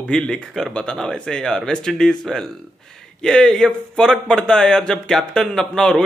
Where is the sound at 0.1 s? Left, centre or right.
Centre.